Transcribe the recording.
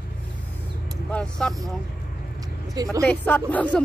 អំបិលសុទ្ធហ្មងម្ទេសសុទ្ធហ្មង។